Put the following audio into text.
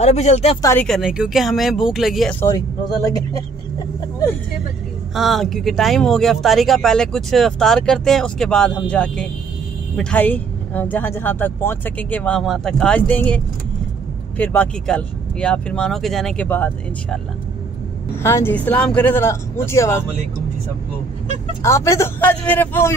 और अभी चलते हैं अफ्तारी करने, क्योंकि हमें भूख लगी है। सॉरी, रोज़ा लग गया। हाँ, क्योंकि टाइम हो गया अफ्तारी का। पहले कुछ अफ्तार करते हैं, उसके बाद हम जाके मिठाई जहाँ जहाँ तक पहुँच सकेंगे वहाँ वहाँ तक आज देंगे, फिर बाकी कल या फिर मानो के जाने के बाद इंशाल्लाह। हाँ जी, सलाम करें ज़रा ऊंची आवाज़। अस्सलाम वालेकुम जी सबको। आपने तो आज मेरे।